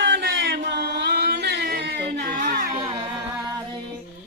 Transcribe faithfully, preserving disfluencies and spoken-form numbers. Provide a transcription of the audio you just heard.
মনে মনে না রে।